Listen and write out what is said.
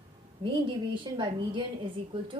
Mean deviation by median is equal to